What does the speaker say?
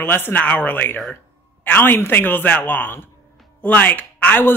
Less than an hour later. I don't even think it was that long. Like, I was